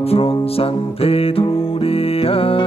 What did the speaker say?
Från San Pedro de.